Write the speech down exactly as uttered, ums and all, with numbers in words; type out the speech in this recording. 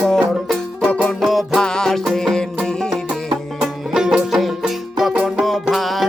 পর কখনো ভাসে নি রে, ও সে কখনো।